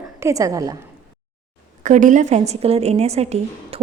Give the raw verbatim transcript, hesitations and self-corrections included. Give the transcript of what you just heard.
ठेचा घाला. कढीला fancy colour येण्यासाठी.